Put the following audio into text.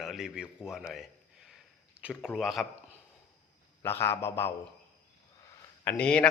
รีวิวครัวหน่อย ชุดครัวครับ ราคาเบาๆ อันนี้นะ